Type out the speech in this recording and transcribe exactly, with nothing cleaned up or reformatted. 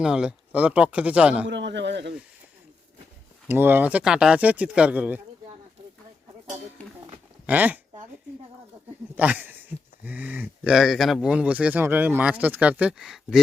নাহলে দাদা টক খেতে চায় না। মুড়া মাছে কাঁটা আছে, চিৎকার করবে। হ্যাঁ, যাক, এখানে বোন বসে গেছে মোটামুটি মাছ টাছ কাটতে।